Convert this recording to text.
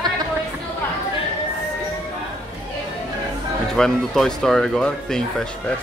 A gente vai no do Toy Story agora, que tem Fast Pass.